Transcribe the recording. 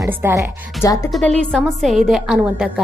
ಮಾಡಿಸ್ತಾರೆ. ಜಾತಕದಲ್ಲಿ ಸಮಸ್ಯೆ ಇದೆ ಅನ್ನುವಂತ.